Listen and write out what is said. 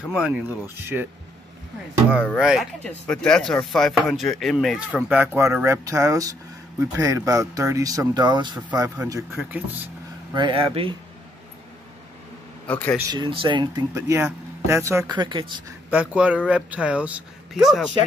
Come on, you little shit. All right. But that's our 500 inmates from Backwater Reptiles. We paid about 30 some dollars for 500 crickets. Right, Abby? Okay, she didn't say anything, but yeah, that's our crickets. Backwater Reptiles. Peace out.